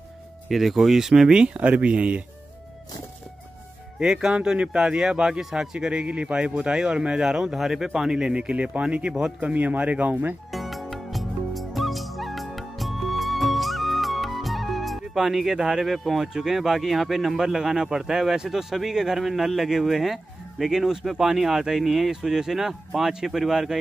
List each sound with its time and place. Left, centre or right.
0.5 s speech: centre; by 2.2 s right
4.0 s speech: centre; by 10.3 s right
10.5 s music: centre